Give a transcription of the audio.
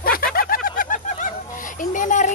Hindi na.